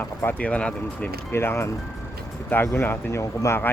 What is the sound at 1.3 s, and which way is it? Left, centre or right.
Speech, left.